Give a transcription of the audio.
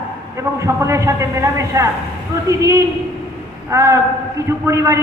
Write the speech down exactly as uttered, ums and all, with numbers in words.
এবং সকলের সাথে মেলামেশা, প্রতিদিন কিছু পরিবারের।